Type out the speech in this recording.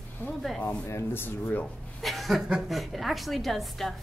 A little bit. And this is real. It actually does stuff.